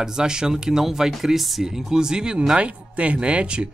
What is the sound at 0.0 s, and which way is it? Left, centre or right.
Speech, centre.